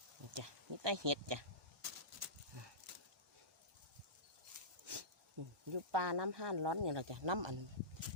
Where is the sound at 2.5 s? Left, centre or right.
Right.